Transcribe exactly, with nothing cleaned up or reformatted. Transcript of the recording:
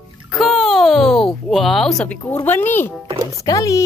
Go! Wow, sapi kurban nih. Keren sekali.